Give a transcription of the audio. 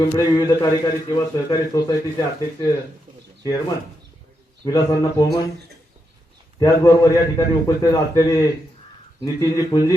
पिंपळे विविध कार्यकारी सेवा सहकारी सोसायटीचे अध्यक्ष चेअरमन विलासांना पोमन, त्याचबरोबर या ठिकाणी उपस्थित असलेले नितीनजी पुंजी.